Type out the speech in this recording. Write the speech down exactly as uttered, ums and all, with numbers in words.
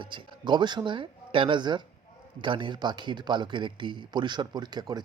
গবেষণায় ট্যানাজার গানের পাখির পালকের একটি পরিসর পরীক্ষা করে।